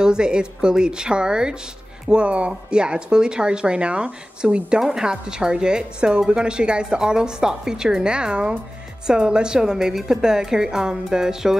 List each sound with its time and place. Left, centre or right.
0.0 s a woman's voice: centre